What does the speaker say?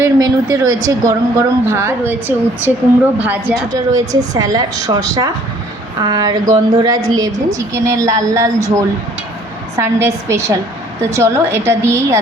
এর মেনুতে রয়েছে গরম গরম ভাত, রয়েছে উচ্ছে কুমড়ো ভাজা, কিছুটা রয়েছে স্যালাড, শসা আর গন্ধরাজ লেবু, চিকেনের লাল লাল ঝোল, সানডে স্পেশাল। তো চলো এটা দিয়েই।